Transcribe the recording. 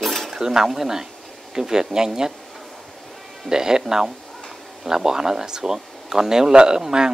Thứ nóng thế này, cái việc nhanh nhất để hết nóng là bỏ nó ra xuống. Còn nếu lỡ mang.